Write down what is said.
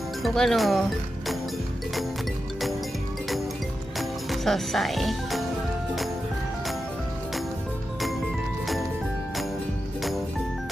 ทุกอณู สดใส